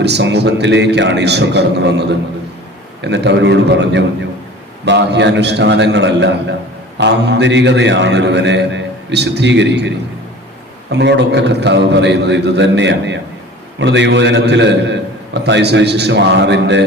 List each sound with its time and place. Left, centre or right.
0.0 s a man's voice: right
10.9 s a man's voice: right